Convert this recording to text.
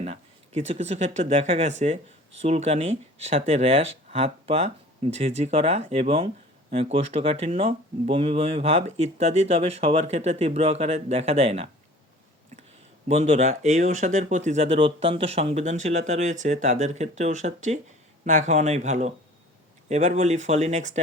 না। কিছু কিছু ক্ষেত্রে দেখা গেছে চুলকানি, সাথে র্যাশ, হাত পা ঝিঝি করা এবং কোষ্ঠকাঠিন্য, বমি বমি ভাব ইত্যাদি, তবে সবার ক্ষেত্রে তীব্র আকারে দেখা দেয় না। বন্ধুরা, এই ঔষধের প্রতি যাদের অত্যন্ত সংবেদনশীলতা রয়েছে তাদের ক্ষেত্রে ঔষধটি না খাওয়ানোই ভালো। এবার বলি ফলিনেক্স।